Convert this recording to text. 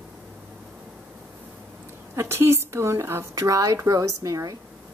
A teaspoon of dried rosemary.